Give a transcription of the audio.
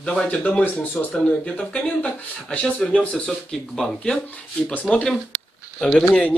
Давайте домыслим все остальное где-то в комментах. А сейчас вернемся все-таки к банке и посмотрим. Вернее, не